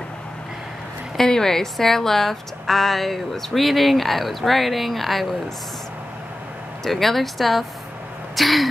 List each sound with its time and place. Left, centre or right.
1.1 s a woman's voice: centre
6.8 s a woman's voice: centre